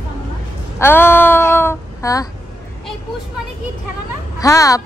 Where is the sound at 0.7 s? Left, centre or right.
Centre.